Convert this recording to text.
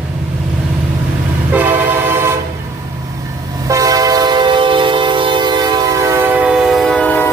(no speech)